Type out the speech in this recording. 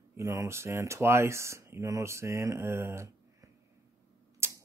You know what I'm saying? Twice. You know what I'm saying?